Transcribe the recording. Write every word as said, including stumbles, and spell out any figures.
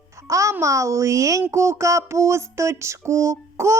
А маленьку капусточку.